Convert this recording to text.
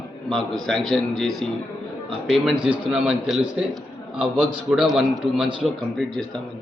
మాకు శాంక్షన్ చేసి ఆ పేమెంట్స్ ఇస్తున్నామని తెలిస్తే ఆ వర్క్స్ కూడా 1-2 మంత్స్లో కంప్లీట్ చేస్తామని.